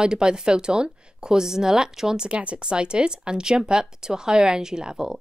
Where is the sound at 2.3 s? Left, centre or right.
Right.